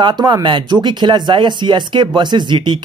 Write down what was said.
सातवां मैच जो कि खेला जाएगा CSK versus GTK।